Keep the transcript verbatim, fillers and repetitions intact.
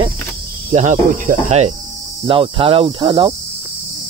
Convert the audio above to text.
कि हाँ कुछ है, लाओ थारा उठा लाओ।